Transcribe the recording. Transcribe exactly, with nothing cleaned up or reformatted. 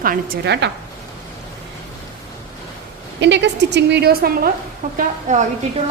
കാണിച്ചു തരാം കേട്ടോ. ഇതിന്റെയൊക്കെ സ്റ്റിച്ചിങ് വീഡിയോസ് നമ്മൾ ഒക്കെ ആ, ഇട്ടിട്ടുള്ള.